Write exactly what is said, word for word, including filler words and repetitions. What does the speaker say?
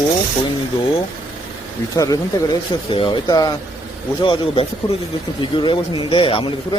고객님도 이 차를 선택을 해주셨어요. 일단 오셔가지고 맥스크루즈도 좀 비교를 해보셨는데 아무래도.